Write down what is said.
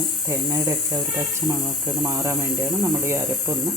തേങ്ങയുടെയൊക്കെ ഒരു പച്ചമണമൊക്കെ ഒന്ന് മാറാൻ വേണ്ടിയാണ് നമ്മൾ ഈ അരപ്പൊന്ന്.